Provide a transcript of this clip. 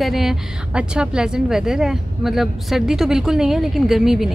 कर रहे हैं। अच्छा प्लेजेंट वेदर है, मतलब सर्दी तो बिल्कुल नहीं है लेकिन गर्मी भी नहीं।